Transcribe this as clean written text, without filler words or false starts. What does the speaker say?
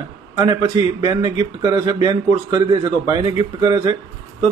અને પછી બેનને ગિફ્ટ કરે છે. બેન કોર્સ ખરીદે છે તો ભાઈને ગિફ્ટ કરે છે. તો.